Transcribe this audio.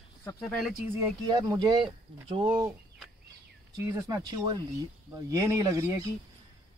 सबसे पहले चीज़ ये है कि यार मुझे जो चीज़ इसमें अच्छी वो ये नहीं लग रही है कि।